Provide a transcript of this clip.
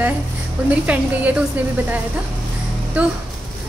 है और मेरी फ्रेंड गई है तो उसने भी बताया था। तो।